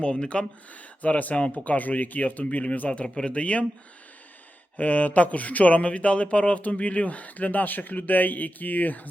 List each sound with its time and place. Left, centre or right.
0.0 s speech: centre
4.8 s speech: left